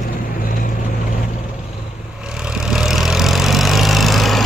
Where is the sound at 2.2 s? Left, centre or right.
Centre.